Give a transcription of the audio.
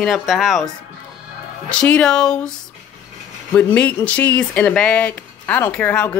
Up the house. Cheetos with meat and cheese in a bag. I don't care how good.